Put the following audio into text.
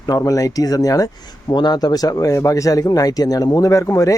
Normal nighties തന്നെയാണ്. മൂന്നാമത്തെ ഭാഗ്യശാലിക്കും nightie തന്നെയാണ്. മൂന്ന് പേർക്കും ഒരേ